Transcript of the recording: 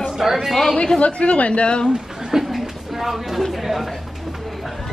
Well, we can look through the window.